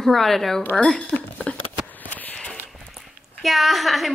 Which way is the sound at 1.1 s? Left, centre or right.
Left.